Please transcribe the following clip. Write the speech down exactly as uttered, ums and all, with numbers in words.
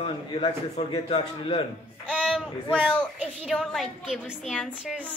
You'll actually forget to actually learn. Um, well, if you don't like give us the answers.